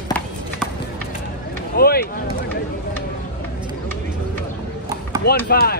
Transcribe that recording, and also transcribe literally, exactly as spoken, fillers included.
Oi. One five.